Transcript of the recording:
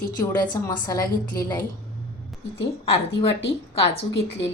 ते चिवड्याचा मसाला घेतलेला आहे. इथे अर्धी वाटी काजू घेतलेले.